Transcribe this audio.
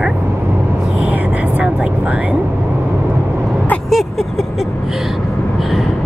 Yeah, that sounds like fun.